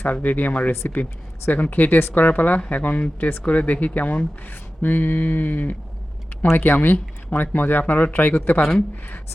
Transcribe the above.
আর ready আমার recipe. So এখন খেয়ে টেস্ট করার পালা। এখন টেস্ট করে দেখি কেমন। অনেক আমি অনেক মজা, আপনারাও ট্রাই করতে পারেন।